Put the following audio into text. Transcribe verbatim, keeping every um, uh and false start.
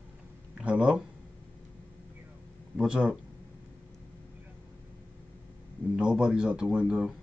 Hello? What's up? Nobody's out the window.